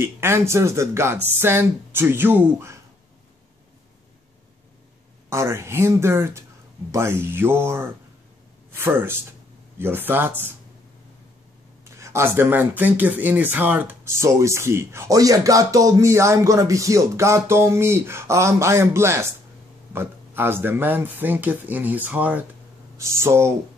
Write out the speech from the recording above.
The answers that God sent to you are hindered by your first, your thoughts. As the man thinketh in his heart, so is he. Oh yeah, God told me I'm going to be healed. God told me I am blessed. But as the man thinketh in his heart, so